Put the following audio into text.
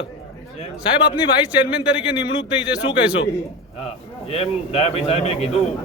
સાહેબ, આપની vice chairman તરીકે નિમણૂક થઈ છે, શું કહેશો? હા, જેમ ડાયાભાઈ સાહેબે કીધું.